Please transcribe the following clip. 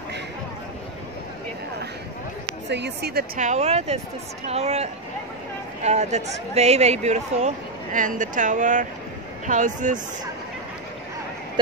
So you see the tower, there's this tower that's very, very beautiful, and the tower houses the